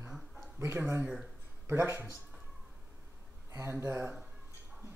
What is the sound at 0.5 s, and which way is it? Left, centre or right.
Speech, right.